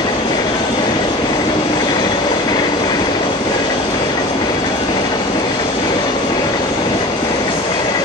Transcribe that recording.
(no speech)